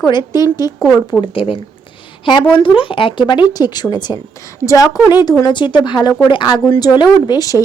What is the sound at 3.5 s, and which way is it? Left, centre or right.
Speech, left.